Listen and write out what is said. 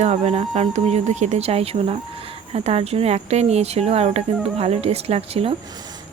হবে না, কারণ তুমি যেহেতু খেতে চাইছো না। হ্যাঁ, তার জন্য একটাই নিয়েছিল, আর ওটা কিন্তু ভালো টেস্ট লাগছিলো।